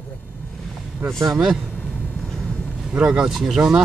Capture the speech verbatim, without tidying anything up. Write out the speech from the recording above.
Wracamy. Droga odśnieżona.